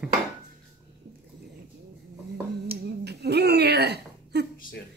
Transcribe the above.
Just.